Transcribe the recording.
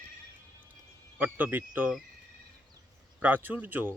অর্থবিত্ত প্রাচুর্য।